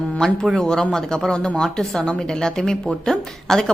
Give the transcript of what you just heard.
மண்புழு உரம், அதுக்கப்புறம் வந்து மாட்டு சாணம், இது எல்லாத்தையுமே போட்டு அதுக்கப்புறம்.